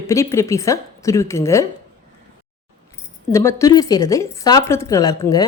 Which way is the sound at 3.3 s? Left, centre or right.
Centre.